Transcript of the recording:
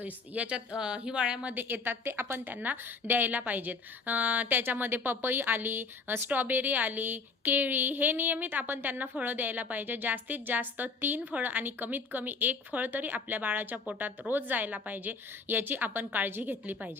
याच्यात हिवाळ्यामध्ये येतात, ते आपण त्यांना द्यायला पाहिजेत. त्याच्यामध्ये पपई आली, स्ट्रॉबेरी आली, केळी, हे नियमित आपण त्यांना फळं द्यायला पाहिजे. जास्तीत जास्त 3 फळं आणि कमीत कमी 1 फळ तरी आपल्या बाळाच्या पोटात रोज जायला पाहिजे, याची आपण काळजी घेतली पाहिजे.